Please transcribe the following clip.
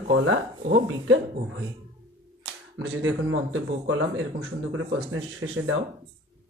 কলা ও বিজ্ঞান উভয়ই। আমরা যদি এখন মন্তব্য কলাম এরকম সুন্দর করে প্রশ্নের শেষে দাও।